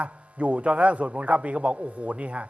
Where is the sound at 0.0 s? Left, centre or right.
Right.